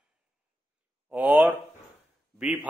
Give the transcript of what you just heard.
और B5।